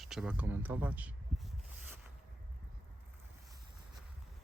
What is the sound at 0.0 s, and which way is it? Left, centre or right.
Speech, centre.